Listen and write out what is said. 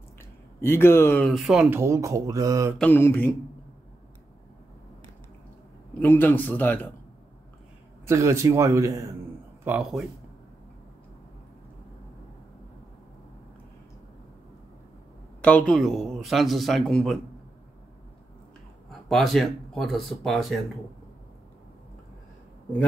一个蒜头口的灯笼瓶，雍正时代的，这个情况有点发灰。高度有33公分，八仙画的是八仙图。你看。